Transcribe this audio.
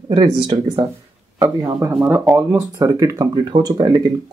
Resistor के साथ। अब यहाँ पर हमारा almost circuit complete हो चुका है, लेकिन